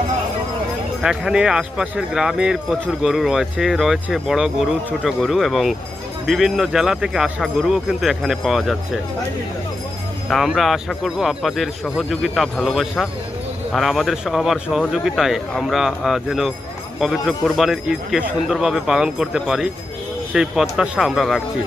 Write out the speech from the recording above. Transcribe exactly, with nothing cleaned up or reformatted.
এখানে আশপাশের গ্রামের প্রচুর গরু রয়েছে, রয়েছে বড় গরু, ছোট গরু এবং বিভিন্ন জেলা থেকে আসা গরুও কিন্তু এখানে পাওয়া যাচ্ছে। তা আমরা আশা করব আপনাদের সহযোগিতা, ভালোবাসা আর আমাদের সবার সহযোগিতায় আমরা যেন পবিত্র কোরবানির ঈদকে সুন্দরভাবে পালন করতে পারি, সেই প্রত্যাশা আমরা রাখছি।